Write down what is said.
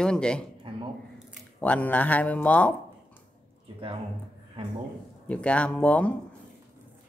Chú anh chị? 21. Hoành là 21. Chiều cao 24. Chiều cao 24.